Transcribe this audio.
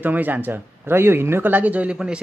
सेतोमै जान्छ। र यो हिँड्नको लागि जहिले पनि।